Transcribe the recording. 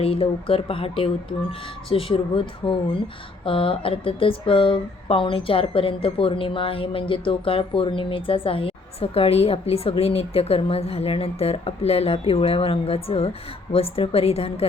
लवकर पहाटे उठून सुशोभित होऊन, अर्थातच 3:45पर्यंत पौर्णिमा आहे, म्हणजे तो काळ पौर्णिमेचाच आहे. सकाळी आपली सगळी नित्यकर्म झाल्यानंतर आपल्याला पिवळ्या रंगाचं वस्त्र परिधान.